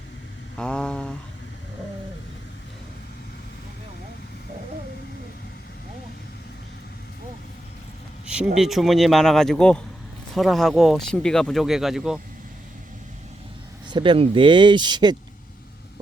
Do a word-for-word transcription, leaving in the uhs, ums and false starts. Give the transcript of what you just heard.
아. 신비 주문이 많아가지고 설화하고 신비가 부족해가지고 새벽 네 시에.